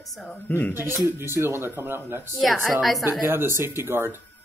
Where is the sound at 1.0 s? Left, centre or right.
Right.